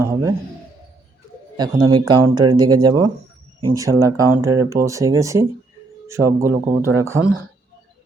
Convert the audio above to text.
হবে। এখন আমি কাউন্টারের দিকে যাব। ইনশাল্লাহ কাউন্টারে পৌঁছে গেছি। সবগুলো কবুতর এখন।